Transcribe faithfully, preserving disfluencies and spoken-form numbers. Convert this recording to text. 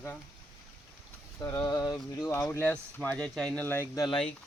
तर व्हिडिओ आवडल्यास माझ्या चॅनलला एकदा लाईक.